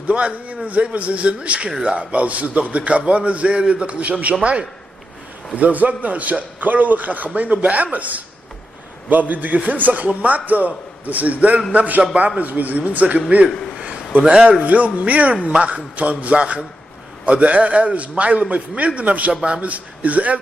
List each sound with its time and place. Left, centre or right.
0.1 s a man's voice: right
5.6 s a man's voice: right
13.7 s a sound: right
14.3 s a man's voice: right
14.6 s a man's voice: right